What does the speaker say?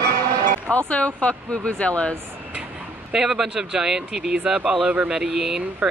Also, fuck vuvuzelas. They have a bunch of giant TVs up all over Medellin for